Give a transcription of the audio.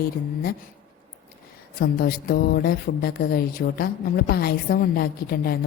ഇരുന്ന് സന്തോഷത്തോടെ ഫുഡൊക്കെ കഴിച്ചു കേട്ടോ. നമ്മൾ പായസം ഉണ്ടാക്കിയിട്ടുണ്ടായിരുന്നു.